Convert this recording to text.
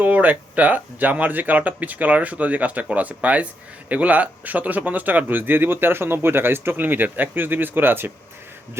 একটা জামার যে কালারটা পিচ কালারের সুতা দিয়ে কাজটা করা আছে। প্রাইস এগুলা 1750 টাকার ড্রেস দিয়ে দিব 1390 টাকা, স্টক লিমিটেড, এক পিস দুই পিস করে আছে।